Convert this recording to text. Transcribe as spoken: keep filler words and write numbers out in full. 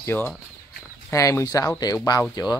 Chữa, hai mươi sáu triệu bao chữa.